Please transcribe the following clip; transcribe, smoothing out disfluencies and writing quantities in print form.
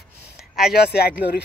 I just say I glorify.